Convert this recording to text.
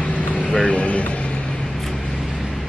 Very windy.